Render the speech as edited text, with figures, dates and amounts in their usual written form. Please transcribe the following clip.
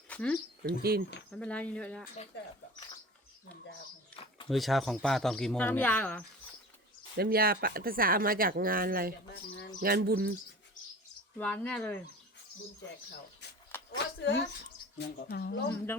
ขนมจีน ไม่เป็นไรเยอะแล้ว มื้อเช้าของป้าตอนกี่โมงเนี่ย น้ำยาเหรอ น้ำยาปะภาษาเอามาจากงานอะไร งานบุญ หวานแน่เลย บุญแจกเขาโอ้เสือ ยังก็ อืม